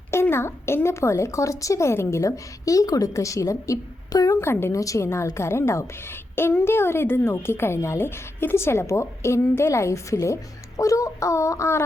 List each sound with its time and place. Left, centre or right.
0.1 s a woman's voice: left
4.4 s a woman's voice: left
4.8 s a woman's voice: left